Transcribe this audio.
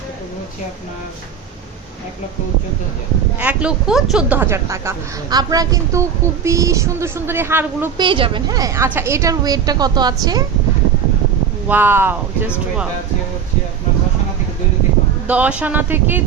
হচ্ছে আপনার 1,14,000। 1,14,000 টাকা। আপনারা কিন্তু খুবই সুন্দর সুন্দর এই হারগুলো পেয়ে যাবেন। হ্যাঁ, আচ্ছা, এটার ওয়েটটা কত আছে? Wow, just wow. আছে হচ্ছে আপনার 10 আনা থেকে 2 রতি কম। 10 আনা থেকে।